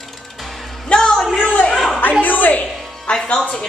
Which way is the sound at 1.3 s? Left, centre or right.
Left.